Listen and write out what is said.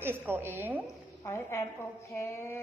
Is going? I am okay.